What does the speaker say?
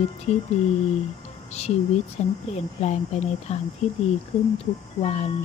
ที่ดี ชีวิตฉันเปลี่ยนแปลงไปในทางที่ดีขึ้นทุกวัน